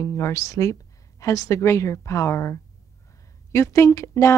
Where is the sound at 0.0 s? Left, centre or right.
Left.